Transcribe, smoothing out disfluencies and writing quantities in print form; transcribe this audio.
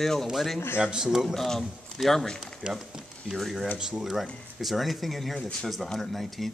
A wedding. Absolutely. The Armory. Yep, you're absolutely right. Is there anything in here that says the 119th?